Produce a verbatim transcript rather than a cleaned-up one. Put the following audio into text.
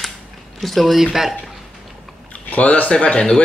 Questo di fare. Cosa stai facendo?